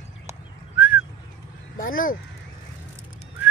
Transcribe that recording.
Banu.